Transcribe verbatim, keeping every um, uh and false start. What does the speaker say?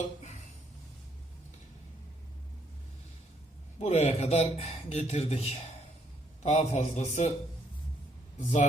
Buraya kadar getirdik. Daha fazlası zarar.